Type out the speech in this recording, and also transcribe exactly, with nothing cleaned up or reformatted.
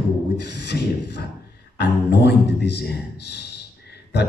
With favor, anoint these hands. That.